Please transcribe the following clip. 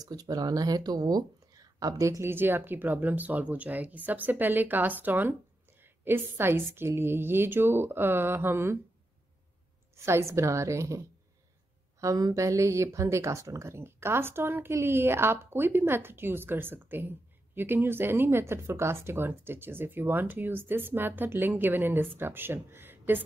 कुछ बनाना है तो वो आप देख लीजिए, आपकी प्रॉब्लम सॉल्व हो जाएगी। सबसे पहले कास्ट ऑन इस साइज़ के लिए, ये जो हम साइज़ बना रहे हैं, हम पहले ये फंदे कास्ट ऑन करेंगे। कास्ट ऑन के लिए आप कोई भी मेथड यूज़ कर सकते हैं। You can use any method for casting on stitches. If you want to use this method, link given in description.